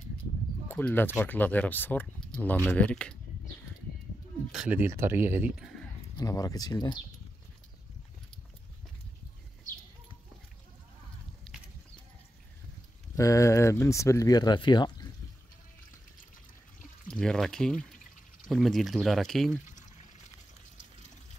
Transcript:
كلها تبارك الله دايرة بالصور، اللهم بارك. الدخلة ديال الطريه هذه على بركة الله. بالنسبة للبير راه فيها البير راه كاين، والماء ديال الدولة راه كاين.